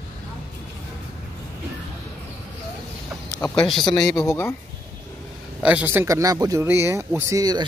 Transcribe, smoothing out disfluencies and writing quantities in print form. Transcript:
आपका रजिस्ट्रेशन यहीं पे होगा। रजिस्ट्रेशन करना बहुत ज़रूरी है। उसी।